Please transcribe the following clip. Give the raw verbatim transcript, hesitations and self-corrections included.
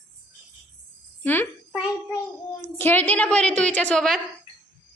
हम्म? खेळते ना परी तू हिच्यासोबत?